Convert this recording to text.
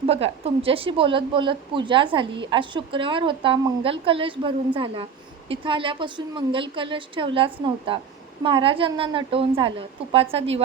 बघा, तुमच्याशी बोलत बोलत पूजा झाली. आज शुक्रवार होता, मंगल कलश भरून झाला. इथं आल्यापासून मंगल कलश ठेवलाच नव्हता. महाराजांना नटवून झालं, तुपाचा दिवा.